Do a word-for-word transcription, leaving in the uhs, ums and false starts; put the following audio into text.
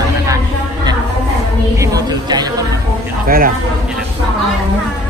ที่เขาถือใจแล้วก็ ได้ล่ะ นี่แหละ